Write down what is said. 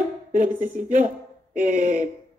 pero que se sintió